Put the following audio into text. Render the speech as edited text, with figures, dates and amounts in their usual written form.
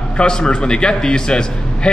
Customers, when they get these, says, hey,